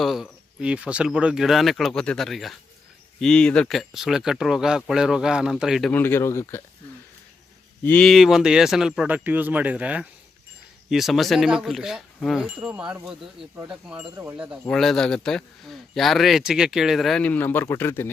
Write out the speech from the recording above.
ಈ ಫಸಲ್ ಬಿಡೋ ಗಿಡನೇ ಕಳ್ಕೊತಿದ್ದಾರೆ ಈಗ ಈ ಇದಕ್ಕೆ ಸುಳೆಕಟ್ಟು ರೋಗ, ಕೊಳೆ ರೋಗ, ಆನಂತರ ಹಿಡಿಮುಂಡಿಗೆ ರೋಗಕ್ಕೆ. ಈ ಒಂದು ASNL product use ಮಾಡಿದರೆ ಈ ಸಮಸ್ಯೆ ನಿಮಗೆ ರೈತರು ಮಾಡ್ಬೋದು. ಈ ಪ್ರಾಡಕ್ಟ್ ಮಾಡಿದ್ರೆ ಒಳ್ಳೇದಾಗುತ್ತೆ. ಒಳ್ಳೇದಾಗುತ್ತೆ. ಯಾರೇ ಹೆಚ್ಚಿಗೆ ಕೇಳಿದರೆ ನಿಮ್ಮ ನಂಬರ್ ಕೊಟ್ಟಿರ್ತೀನಿ.